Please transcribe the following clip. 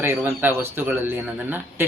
ಇರುವಂಥ ವಸ್ತುಗಳಲ್ಲಿ ಅನ್ನೋದನ್ನು.